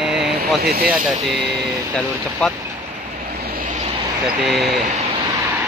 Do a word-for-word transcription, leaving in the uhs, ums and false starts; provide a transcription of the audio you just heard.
Posisi ada di jalur cepat, jadi.